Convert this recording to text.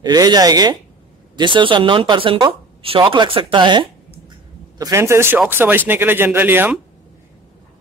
Raise आएंगे, जिससे उस अननोन पर्सन को शॉक लग सकता है। तो फ्रेंड्स, इस शॉक से बचने के लिए जनरली हम